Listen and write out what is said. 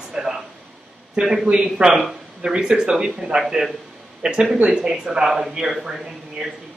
Spin up. Typically, from the research that we've conducted, it typically takes about a year for an engineer to be